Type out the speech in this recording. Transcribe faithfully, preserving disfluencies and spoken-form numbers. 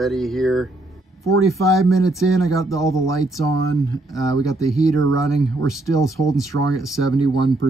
Ready here. forty-five minutes in, I got the, all the lights on. Uh, we got the heater running. We're still holding strong at seventy-one percent.